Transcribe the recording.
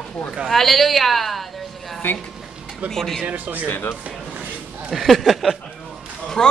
Hallelujah! There's a guy. Think Look, Courtney, Xander's still here. Stand up. Pro.